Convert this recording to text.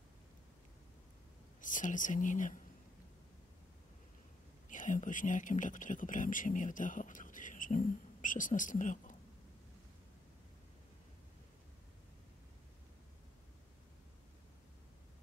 Z salezjaninem Michałem Woźniakiem, dla którego brałem ziemię w Dachau w 2016 roku.